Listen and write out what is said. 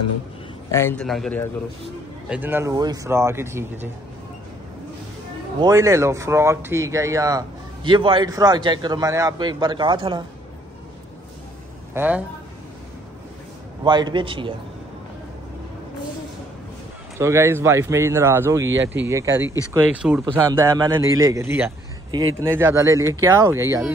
इंज ना करया करो, ਇਹਦੇ ਨਾਲ वही फ्रॉक ही ठीक है, वो ही ले लो, फ्रॉक ठीक है। या ये white frock check करो, मैंने आपको एक बार कहा था ना, है वाइट भी अच्छी है। तो गाइस वाइफ मेरी नाराज़ हो गई है, ठीक है, कह रही इसको एक सूट पसंद आया, मैंने नहीं लेके दिया, ठीक है, इतने ज़्यादा ले लिए, क्या हो गया यार।